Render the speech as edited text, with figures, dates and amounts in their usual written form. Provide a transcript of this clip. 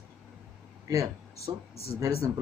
Clear? So this is very simple.